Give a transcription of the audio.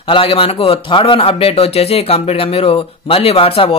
అలాగే మనకు third one update వచ్చేసి కంప్లీట్ గా మీరు మళ్ళీ వాట్సాప్.